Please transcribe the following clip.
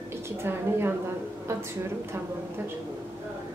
İki tane yandan atıyorum, tamamdır.